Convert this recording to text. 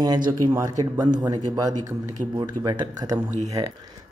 हैं, जो कि मार्केट बंद होने के बाद ये कंपनी की बोर्ड की बैठक खत्म हुई है।